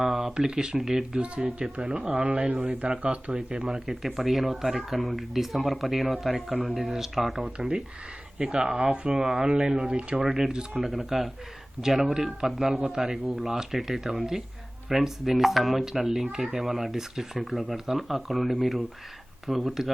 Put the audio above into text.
Application date చూసి చెప్పాను. ఆన్లైన్లోని దరఖాస్తు అయితే మనకైతే 15వ తారీఖు నుండి, డిసెంబర్ 15వ తారీఖు నుండి స్టార్ట్ అవుతుంది. ఇక ఆన్లైన్లోని చివరి డేట్ చూసుకుంటే కనుక జనవరి 14వ తారీఖు లాస్ట్ డేట్ అయితే ఉంది. ఫ్రెండ్స్, దీనికి సంబంధించిన లింక్ అయితే మన డిస్క్రిప్షన్లో పెడతాను. అక్కడ నుండి మీరు పూర్తిగా.